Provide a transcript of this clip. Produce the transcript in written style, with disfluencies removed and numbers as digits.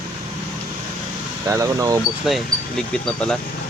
Kala ko naubos na eh. Ligpit na pala.